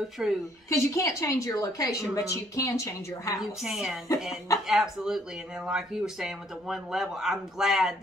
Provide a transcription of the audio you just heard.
True. Because you can't change your location, but you can change your house. You can, and absolutely. And then like you were saying with the one level, I'm glad.